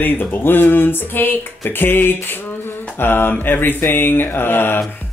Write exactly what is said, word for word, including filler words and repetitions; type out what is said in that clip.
The balloons, The cake. The cake, mm-hmm. um, everything. Uh, Yeah.